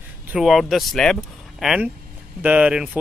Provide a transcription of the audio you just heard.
throughout the slab and the